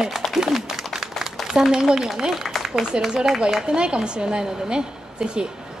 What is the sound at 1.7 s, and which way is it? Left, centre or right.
Speech, right.